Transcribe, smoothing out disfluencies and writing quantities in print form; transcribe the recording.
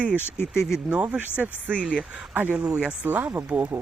І ти відновишся в силі. Алілуя, слава Богу!